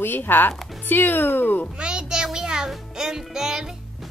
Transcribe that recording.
We have 2. My dad we have and then.